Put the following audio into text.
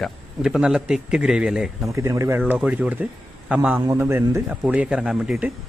ഇതിപ്പോൾ നല്ല തിക്ക് ഗ്രേവി അല്ലേ, നമുക്കിതിനും കൂടി വെള്ളമൊക്കെ ഒഴിച്ചു കൊടുത്ത് ആ മാങ്ങ ഒന്ന് വെന്ത് ആ പുളിയൊക്കെ ഇറങ്ങാൻ വേണ്ടിയിട്ട്.